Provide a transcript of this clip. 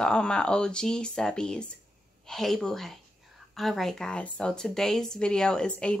All my OG subbies, hey boo hey. All right guys, so today's video is a